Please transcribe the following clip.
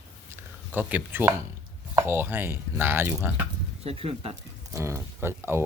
ก็เก็บช่วงคอให้หนาอยู่ฮะ ใช้เครื่องตัด เออก็เอา